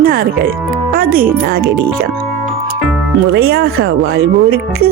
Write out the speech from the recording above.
அது நாகரீகம். முறையாக வாழ்வோருக்கு.